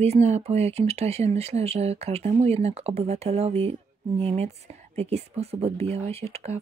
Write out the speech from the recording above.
Blizna po jakimś czasie, myślę, że każdemu jednak obywatelowi Niemiec w jakiś sposób odbijała się czkawką.